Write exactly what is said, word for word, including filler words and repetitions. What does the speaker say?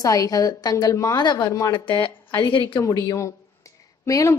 விவசாயிகள் தங்கள் மாத வருமானத்தை அதிகரிக்க முடியும். மேலும்.